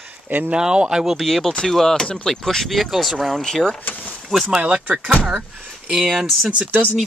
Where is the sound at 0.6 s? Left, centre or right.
Centre.